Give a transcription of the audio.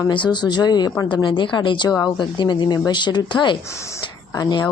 અમે શું શું જોયું એ પણ તમને દેખાડે. જો આવું કંઈક ધીમે ધીમે બસ શરૂ થઈ અને.